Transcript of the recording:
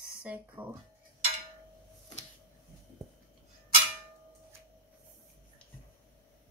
So cool.